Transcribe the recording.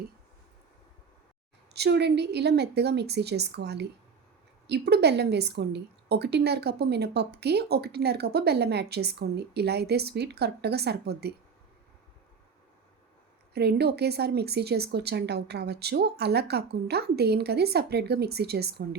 చూడండి, ఇలా మెత్తగా మిక్సీ చేసుకోవాలి. ఇప్పుడు బెల్లం వేసుకోండి. 1.5 కప్పు మినపప్పుకి 1.5 కప్పు బెల్లం యాడ్ చేసుకోండి. ఇలా అయితే స్వీట్ కరెక్ట్గా సరిపోద్ది. రెండు ఒకేసారి మిక్సీ చేసుకోవచ్చు అని డౌట్ రావచ్చు. అలా కాకుండా దేనికది సపరేట్గా మిక్సీ చేసుకోండి.